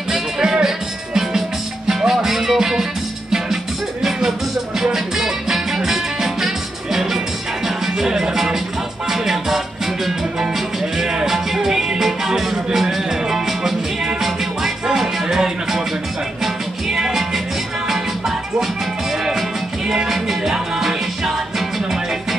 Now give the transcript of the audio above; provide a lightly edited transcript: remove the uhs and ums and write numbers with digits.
Ah, miondoko. Ili tunakuza matwende. Inakuwaga ni kati.